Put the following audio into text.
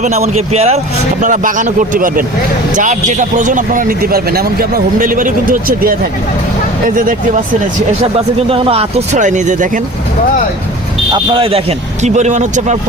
এমনকি পেয়ারার আপনারা বাগানও করতে পারবেন। যার যেটা প্রয়োজন আপনারা নিতে পারবেন, এমনকি আপনার হোম ডেলিভারিও কিন্তু হচ্ছে দিয়ে থাকি। এই যে দেখতে পাচ্ছেন, এসব গাছে কিন্তু এখনো আতস ছড়ায়নি। যে দেখেন, আপনারাই দেখেন কি পরিমাণ হচ্ছে আপনার।